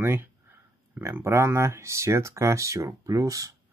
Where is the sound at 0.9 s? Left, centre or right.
Right.